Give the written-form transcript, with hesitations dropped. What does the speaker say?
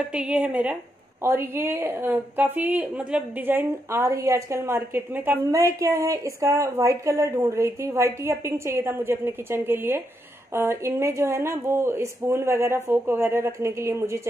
ये है मेरा, और ये काफ़ी मतलब डिजाइन आ रही है आजकल मार्केट में। मैं क्या है इसका वाइट कलर ढूंढ रही थी, वाइट या पिंक चाहिए था मुझे अपने किचन के लिए। इनमें जो है ना वो स्पून वगैरह फोक वगैरह रखने के लिए मुझे चाहिए।